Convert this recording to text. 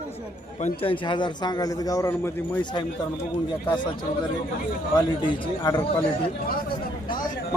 85,000 सांगायले तर गावरानमध्ये म्हैस आहे मित्रांनो, बघून घ्या. कासाचे वगैरे क्वालिटीची, ऑर्डर क्वालिटी.